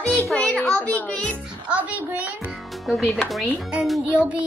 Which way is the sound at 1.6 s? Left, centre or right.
Centre.